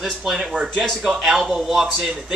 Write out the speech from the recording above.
This planet where Jessica Alba walks in,